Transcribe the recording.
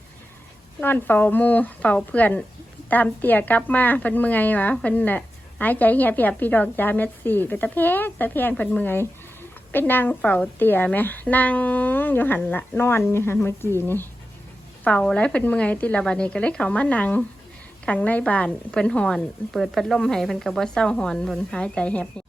นอนเฝ้าหมู่เฝ้าเพื่อนตามเตี่ยกลับมาเพิ่นเมื่อยวะเพิ่นน่ะหายใจเหียบเหียบพี่ดอกจ้าเม็ดสี่ไปตะแพงตะแพงเพิ่นเมื่อย ไปนั่งเฝ้าเตี่ยไหมนั่งอยู่หันละนอนอยู่หันเมื่อกี้นี่ เฝ้าแล้วเพิ่นเมื่อยติละบัดนี้ก็เลยเขามานั่ง ข้างในบ้านเพิ่นหอน เปิดพัดลมให้เพิ่นก็บ่เศร้าหอนเพิ่นหายใจแหบ